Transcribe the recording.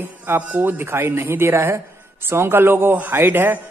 आपको दिखाई नहीं दे रहा है। सॉन्ग का लोगो हाइड है।